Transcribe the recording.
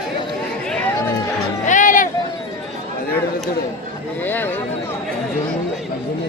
17.